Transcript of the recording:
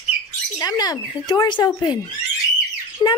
Num Num, the door's open. Num.